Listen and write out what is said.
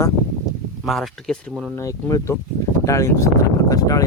महाराष्ट्र केसरी म्हणून एक मिळतो. डाळिंब 17 प्रकारचे डाळिंब.